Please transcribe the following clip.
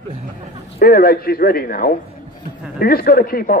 Here, Ed, she's ready now. You just got to keep up.